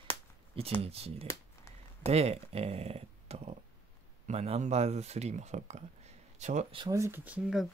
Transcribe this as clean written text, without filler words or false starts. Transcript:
1日で。で、まあ、ナンバーズ3もそうか。正直金額。